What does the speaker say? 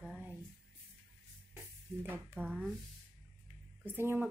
Guys. Hindi ba? Gusto niyo mag